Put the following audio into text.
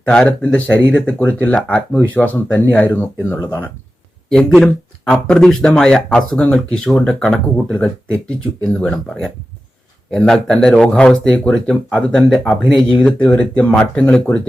താരത്തിന്റെ ശരീരത്തെക്കുറിച്ചുള്ള ആത്മവിശ്വാസം തന്നെയായിരുന്നു എന്നുള്ളതാണ്. എങ്കിലും അപ്രതീക്ഷിതമായ അസുഖങ്ങൾ കിഷോറിന്റെ കണക്കുകൂട്ടലുകൾ തെറ്റിച്ചു എന്ന് വേണം പറയാൻ. എന്നാൽ തന്റെ രോഗാവസ്ഥയെക്കുറിച്ചും അത് തന്റെ അഭിനയ ജീവിതത്തിൽ വരുത്തിയ മാറ്റങ്ങളെക്കുറിച്ചും